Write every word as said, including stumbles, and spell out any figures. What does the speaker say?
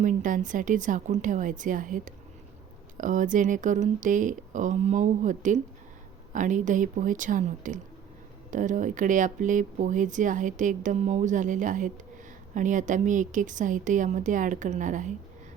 मिनिटांसाठी झाकून ठेवायचे आहेत, जेणेकरून ते मऊ होतील आणि दही पोहे छान होतील. तर इकडे आपले पोहे जे आहेत ते एकदम मऊ झालेले आहेत आणि आता मी एक एक साहित्य यामध्ये ॲड करणार आहे.